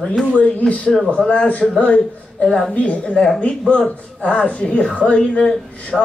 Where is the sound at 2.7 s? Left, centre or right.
Left.